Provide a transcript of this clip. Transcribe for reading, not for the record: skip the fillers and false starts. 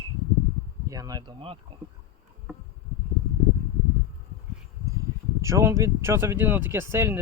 Я найду матку. Чого це відділено таке сильне?